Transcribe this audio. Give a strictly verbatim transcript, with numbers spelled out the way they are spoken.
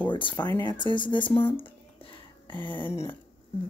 Towards finances this month, and